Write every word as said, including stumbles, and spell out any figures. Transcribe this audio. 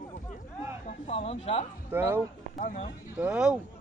Estão falando já? Então. Ah, não. Então.